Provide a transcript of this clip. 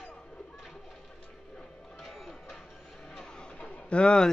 Oh,